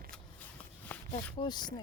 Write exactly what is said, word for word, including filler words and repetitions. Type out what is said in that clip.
Tapos na.